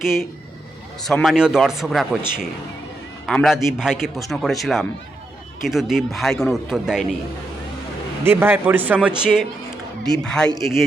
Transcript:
কে সম্মানীয় দর্শকরা করছে। আমরা দীপ ভাইকে প্রশ্ন করেছিলাম, কিন্তু দীপ ভাই কোনো উত্তর দেয়নি। দীপ ভাইয়ের পরিশ্রম হচ্ছে, দীপ ভাই এগিয়ে।